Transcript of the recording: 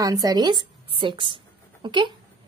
Answer is 6. Okay.